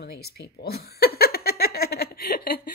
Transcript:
Of these people.